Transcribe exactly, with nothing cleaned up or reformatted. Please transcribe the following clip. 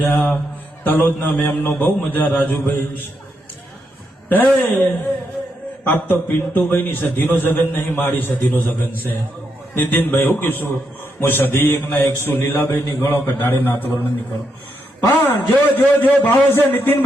તલોદના મેમનો બહુ મજા રાજુભાઈ. એ આજ તો પિન્ટુભાઈ ની સધીનો જગન નહીં, મારી સધીનો જગન છે. નીતિનભાઈ, હું કહીશું, હું સધી એક ના એકસો લીલાભાઈ ની ગણો કે ઢાળી નાથ વર્ણન ગણો, પણ જો જો જો ભાવ છે નીતિન.